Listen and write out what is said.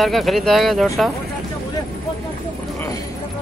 का खरीदा है झोटा।